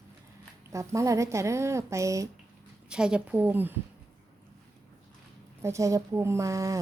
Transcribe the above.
กลับมาแล้วเด้อจ้ะเด้อไป ชัยภูมิ ไปชัยภูมิมา